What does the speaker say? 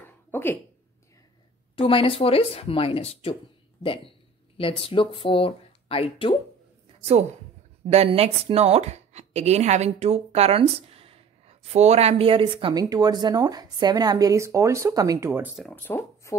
Okay, 2 minus 4 is minus 2. Then let's look for I2. So the next node, again having two currents, 4 ampere is coming towards the node, 7 ampere is also coming towards the node. So 4